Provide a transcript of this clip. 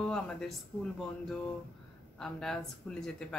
আমাদের স্কুল বন্ধ, আমরা স্কুলে যেতে পারি।